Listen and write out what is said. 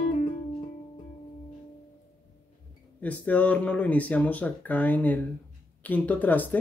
Este adorno lo iniciamos acá en el quinto traste.